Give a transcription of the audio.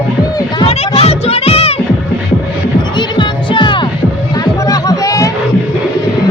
জোরে কও, জোরে। মুরগির মাংস, তারপরে হবে।